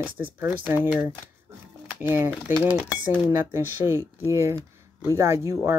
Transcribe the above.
It's this person here, and they ain't seen nothing shake. Yeah, we got you are.